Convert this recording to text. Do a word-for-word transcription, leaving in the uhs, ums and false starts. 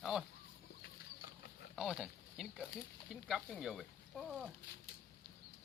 เอา เอาสั่นกินกับกินกับจังเดียวเว้ยโอ้